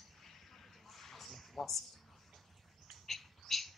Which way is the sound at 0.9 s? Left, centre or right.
Centre.